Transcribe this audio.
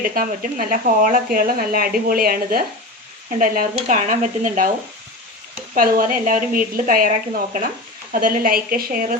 എടുക്കാൻ പറ്റും. നല്ല ഹോളൊക്കെയുള്ള നല്ല അടിപൊളിയാണിത്. കണ്ടോ, എല്ലാവർക്കും കാണാൻ പറ്റുന്നുണ്ടാവും. അപ്പോൾ അതുപോലെ എല്ലാവരും വീട്ടിൽ തയ്യാറാക്കി നോക്കണം. അതുപോലെ ലൈക്ക്, ഷെയർ,